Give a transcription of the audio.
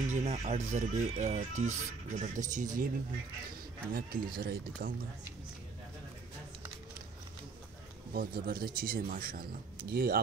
ना 8 ज़रबे 30 ज़बरदस्त चीज़ ये भी है। मैं आपके लिए ज़रा ये दिखाऊंगा, बहुत ज़बरदस्त चीज़ है माशाअल्लाह। ये आप।